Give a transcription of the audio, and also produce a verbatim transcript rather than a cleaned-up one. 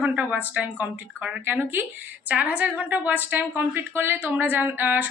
ঘন্টা watch time complete করার। কেন কি চার হাজার ঘন্টা watch time complete করলে তোমরা জান।